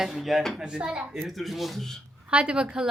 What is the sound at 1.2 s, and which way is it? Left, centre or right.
Speech, centre.